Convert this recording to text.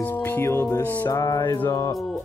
Peel the sides off.